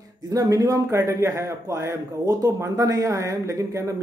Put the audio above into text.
जितना minimum criteria है आपको आईआईएम का, वो तो मानता नहीं है आईआईएम, लेकिन क्या ना।